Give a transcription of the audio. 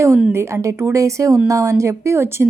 ఉంది. అంటే 2 డేసే ఉందామని చెప్పి వచ్చింది.